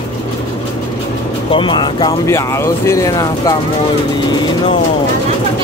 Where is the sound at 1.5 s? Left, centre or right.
Centre.